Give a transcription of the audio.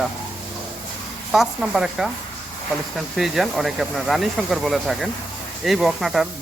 5 number একটা Holstein Friesian, অনেকে আপনার রানী শঙ্কর বলে থাকেন। এই বকনাটার।